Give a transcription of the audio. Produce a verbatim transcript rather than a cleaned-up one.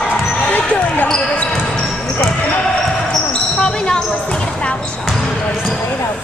Could go into overtime. Here we go. Come on. Come on. Probably not unless they get a foul shot. Come on, guys. Lay it out.